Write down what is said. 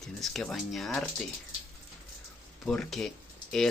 Tienes que bañarte. Porque